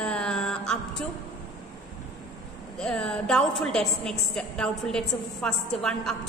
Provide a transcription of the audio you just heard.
Up to doubtful debts. Next, doubtful debts first one up.